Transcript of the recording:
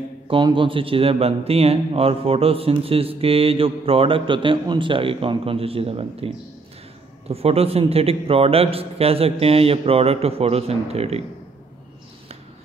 कौन कौन सी चीज़ें बनती हैं और फोटोसिंथेसिस के जो प्रोडक्ट होते हैं उनसे आगे कौन कौन सी चीज़ें बनती हैं। तो फोटोसिंथेटिक प्रोडक्ट्स कह सकते हैं या product of photosynthetic.